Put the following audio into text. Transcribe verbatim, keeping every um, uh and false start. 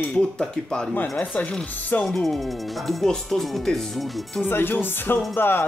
Puta que pariu. Mano, essa junção do... Do gostoso com o tesudo. Essa junção da,